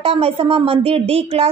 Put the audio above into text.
Maisamma Mandir D class.